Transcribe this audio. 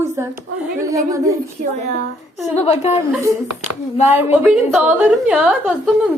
Yüzden. Benim elim gözüküyor ya. Şuna bakar mısınız? Merve'nin O benim dağlarım ya. Kastamonu.